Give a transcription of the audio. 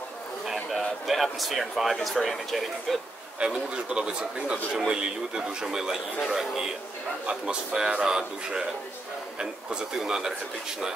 And the atmosphere and vibe is very energetic and good. Мені дуже подобається Україна, дуже милі люди, дуже мила їжа і атмосфера дуже позитивна, енергетична.